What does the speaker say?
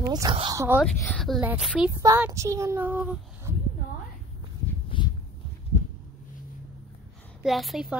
It's called Leslie Fun Channel. Leslie Fun.